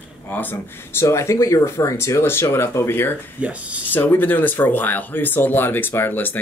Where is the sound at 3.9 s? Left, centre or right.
Left.